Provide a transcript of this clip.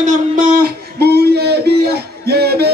Mma mu yɛ bia yɛ.